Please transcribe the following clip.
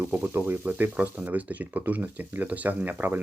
У побутової плити просто не вистачить потужності для досягнення правильного.